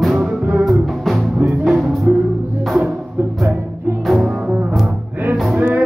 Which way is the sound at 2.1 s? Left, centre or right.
Right.